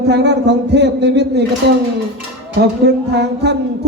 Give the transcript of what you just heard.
ทางด้านของเทพนิมิตนี่ก็ต้อง ขอบคุณทางท่าน